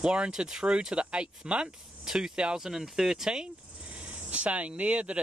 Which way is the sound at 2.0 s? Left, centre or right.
Centre.